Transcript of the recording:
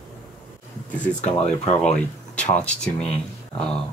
This is gonna be probably church to me.